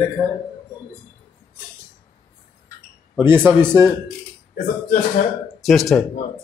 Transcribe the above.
और ये सब इससे, ये सब चेस्ट है। चेस्ट है।